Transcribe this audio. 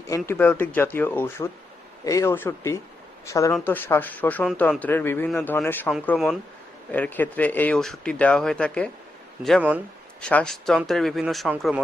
Antibiotic জাতীয় ঔষধ। এই ঔষধটি সাধারণত শ্বসনতন্ত্রের বিভিন্ন ধরনের সংক্রমণ এর ক্ষেত্রে এই ওষুধটি দেওয়া হয়ে থাকে, যেমন শ্বাসতন্ত্রের বিভিন্ন সংক্রমণ।